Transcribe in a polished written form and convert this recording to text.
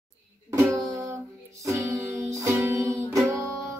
Do, si, si, do.